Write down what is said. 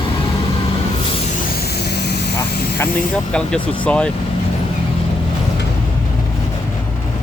อ่ะอีกคันหนึ่งครับกำลังจะสุดซอย